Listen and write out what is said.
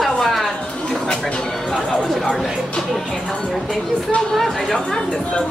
My friend didn't even I want you to RJ. Can't help me. Thank you so much. I don't have this, so.